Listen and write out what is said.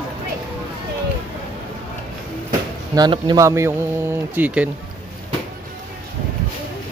Nanap ni Mami yung chicken.